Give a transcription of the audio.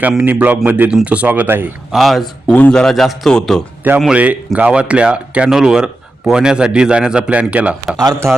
Mini ब्लॉगमध्ये तुमचं स्वागत आहे. आज ऊन जरा जास्त होतं, त्यामुळे गावातल्या कॅनोलवर पोहण्यासाठी जाण्याचा प्लॅन केला. अर्थात.